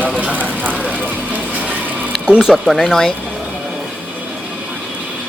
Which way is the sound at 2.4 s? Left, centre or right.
Centre.